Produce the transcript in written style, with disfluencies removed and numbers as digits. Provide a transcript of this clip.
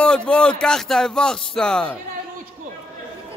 Вот, קח את האיבר.